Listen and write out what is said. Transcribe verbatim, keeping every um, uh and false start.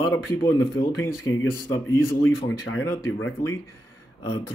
Lot of people in the Philippines can get stuff easily from China directly uh,